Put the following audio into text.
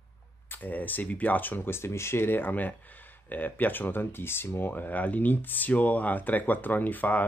Se vi piacciono queste miscele, a me piacciono tantissimo. All'inizio, a 3-4 anni fa,